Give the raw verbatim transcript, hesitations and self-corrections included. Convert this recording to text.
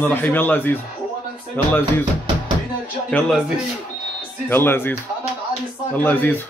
الرحيم. يلا يا زيزو، يلا يا زيزو، يلا يا زيزو، يلا يا زيزو، يلا يا زيزو.